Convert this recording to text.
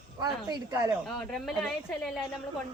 വളർത്തിയെടുക്കാലോ. ഡ്രമ്മിൽ അയച്ചാലേ എല്ലാവരും നമ്മൾ.